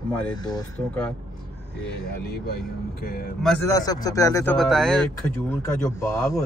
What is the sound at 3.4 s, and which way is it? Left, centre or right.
Speech, centre.